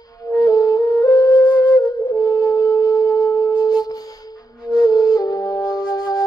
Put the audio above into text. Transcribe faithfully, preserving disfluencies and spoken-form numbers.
(no speech)